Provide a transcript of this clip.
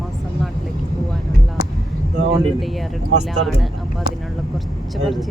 മാസം നാട്ടിലേക്ക് പോകാനുള്ള ഒരു തയ്യാറെടുപ്പിലാണ്. അപ്പോൾ അതിനുള്ള കുറച്ച്.